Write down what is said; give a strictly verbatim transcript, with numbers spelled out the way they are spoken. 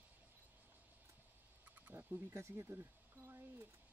あ、首かしげとる。かわいい。